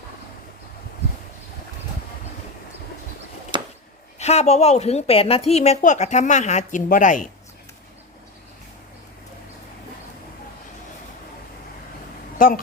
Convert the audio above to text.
ถ้าบ่เว้าถึง8 นาทีแม่ครัวก็ทำมาหากินบ่ได้ ต้อง